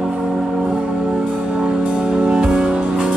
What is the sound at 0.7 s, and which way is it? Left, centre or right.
Music, right.